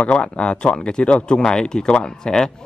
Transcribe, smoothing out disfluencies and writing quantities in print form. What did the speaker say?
Và các bạn chọn cái chế độ tập trung này thì các bạn sẽ